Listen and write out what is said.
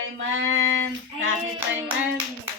Paiman, happy Paiman.